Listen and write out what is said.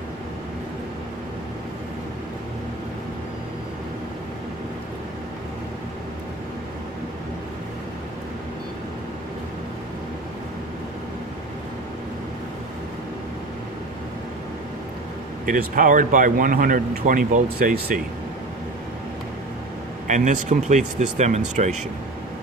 It is powered by 120 volts AC. And this completes this demonstration.